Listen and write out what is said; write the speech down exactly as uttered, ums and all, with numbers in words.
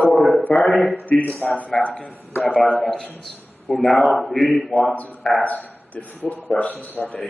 For the very deep bioinformaticians who now really want to ask difficult questions of our data.